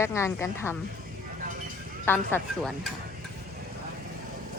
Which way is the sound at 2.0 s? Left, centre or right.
Centre.